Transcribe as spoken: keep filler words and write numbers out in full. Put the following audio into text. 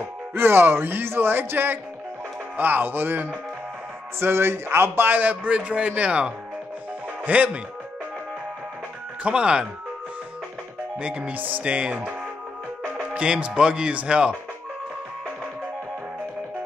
No, he's blackjack? Wow, well then, so then I'll buy that bridge right now. Hit me. Come on. Making me stand. Game's buggy as hell.